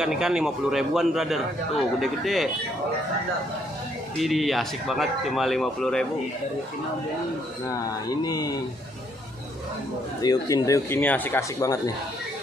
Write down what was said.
Ikan 50 ribuan, brother. Tuh gede-gede. Ini asik banget, cuma 50.000. Nah, ini Ryukin-Ryukinnya asik-asik banget nih.